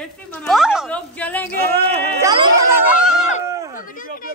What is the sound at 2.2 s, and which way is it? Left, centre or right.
Speech, centre.